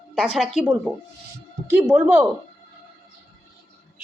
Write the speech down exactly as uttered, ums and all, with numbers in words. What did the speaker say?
তাছাড়া কি বলবো, কি বলবো?